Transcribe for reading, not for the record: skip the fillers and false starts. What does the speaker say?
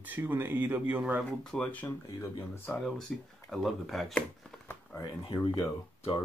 2 in the AEW Unrivaled collection. AEW on the side, obviously. I love the packaging. All right, and here we go.